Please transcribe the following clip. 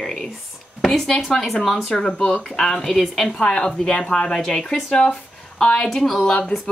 This next one is a monster of a book. It is Empire of the Vampire by Jay Kristoff. I didn't love this book.